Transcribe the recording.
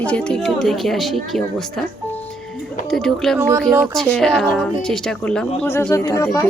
যেহেতু একটু দেখে আসি কি অবস্থা। তো ঢুকলাম, ঢুকে হচ্ছে চেষ্টা করলাম যে তাদের।